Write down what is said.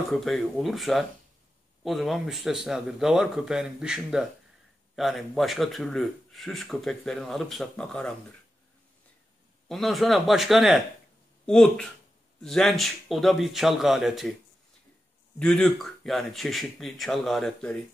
Köpeği olursa o zaman müstesnadır. Davar köpeğinin dışında yani başka türlü süs köpeklerini alıp satmak haramdır. Ondan sonra başka ne? Ut, zenç, o da bir çalgı aleti. Düdük, yani çeşitli çalgı aletleri.